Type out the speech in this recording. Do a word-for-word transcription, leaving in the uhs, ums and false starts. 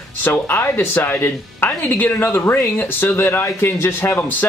So I decided I need to get another ring so that I can just have them